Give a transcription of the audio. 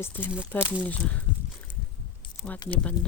Jesteśmy pewni, że ładnie będą.